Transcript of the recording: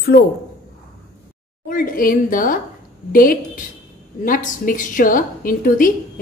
Flour. Fold in the date nuts mixture into the